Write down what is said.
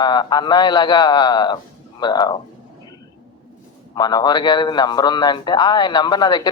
అన్న ఇలాగా మనోహర్ గారి నెంబర్ ఉందంటే, ఆ నెంబర్ నా దగ్గర.